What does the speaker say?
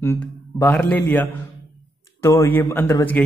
बाहर ले लिया तो ये अंदर बच गया।